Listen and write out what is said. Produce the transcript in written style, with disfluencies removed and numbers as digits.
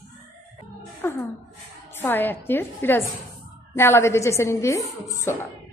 Aha, kifayətdir. Biraz nə əlavə edəcəksən indi? Su.